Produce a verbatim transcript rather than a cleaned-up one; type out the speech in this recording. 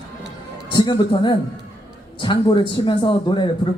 지금부터는 장구를 치면서 노래를 부를.